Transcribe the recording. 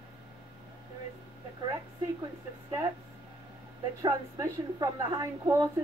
There is the correct sequence of steps, the transmission from the hindquarters.